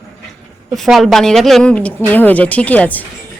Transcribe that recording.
ফল বানিয়ে রাখলে এমনি ইয়ে হয়ে যায়, ঠিকই আছে।